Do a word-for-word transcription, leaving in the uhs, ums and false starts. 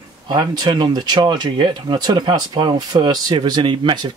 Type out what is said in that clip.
I haven't turned on the charger yet. I'm going to turn the power supply on first, see if there's any massive